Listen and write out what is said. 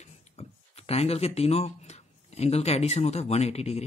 Triangle के तीनों angle का एडिशन होता है 180 डिग्री।